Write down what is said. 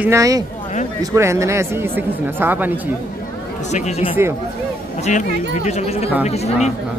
खींचना है इसको, रहने देना ऐसे ही, इससे खींचना, साफ आनी चाहिए। इससे खींचना। इससे। अच्छा यार, वीडियो चलते चलते फोटो खींचनी। हाँ।